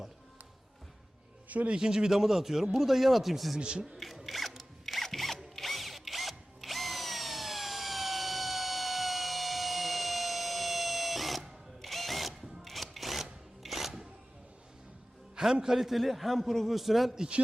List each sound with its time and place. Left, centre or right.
1.5 s speech: right
1.7 s a man's voice: centre
3.6 s a man's voice: right
3.9 s a sound: centre
5.0 s zipper: centre
5.5 s drill: centre
13.6 s music: centre
15.6 s a man's voice: centre